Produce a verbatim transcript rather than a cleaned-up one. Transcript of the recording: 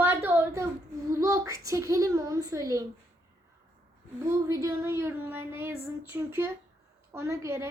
Arada orada vlog çekelim mi onu söyleyin. Bu videonun yorumlarına yazın çünkü ona göre.